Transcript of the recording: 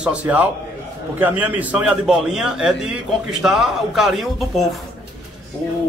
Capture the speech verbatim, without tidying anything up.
Social, porque a minha missão e a de Bolinha é de conquistar o carinho do povo. O